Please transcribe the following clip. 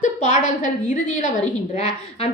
பாடல்கள் இறுதியில வருகின்ற அந்த